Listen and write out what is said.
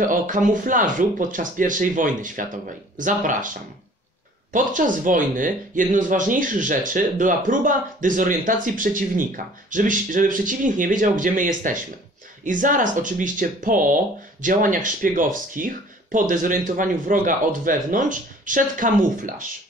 O kamuflażu podczas I wojny światowej. Zapraszam. Podczas wojny jedną z ważniejszych rzeczy była próba dezorientacji przeciwnika, żeby przeciwnik nie wiedział, gdzie my jesteśmy. I zaraz oczywiście po działaniach szpiegowskich, po dezorientowaniu wroga od wewnątrz, szedł kamuflaż.